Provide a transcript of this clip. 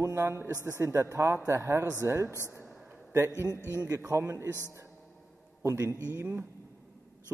Nun an ist es in der Tat der Herr selbst, der in ihn gekommen ist und in ihm, so.